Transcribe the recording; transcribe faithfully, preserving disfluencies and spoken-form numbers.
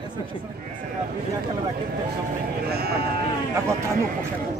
Essa, essa, essa cabrita é aquela daquele pessoal que tem dinheiro lá em Agora tá no poxa.